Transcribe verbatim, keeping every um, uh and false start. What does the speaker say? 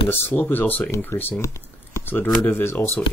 The slope is also increasing, so the derivative is also